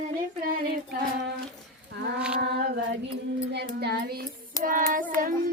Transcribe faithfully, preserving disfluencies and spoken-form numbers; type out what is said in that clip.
ఆవగింజంత విశ్వాసం.